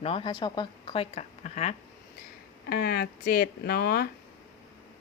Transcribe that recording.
เนาะถ้าชอบก็ค่อยกลับนะคะ7เนาะ